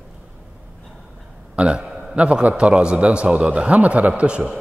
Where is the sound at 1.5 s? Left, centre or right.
Right.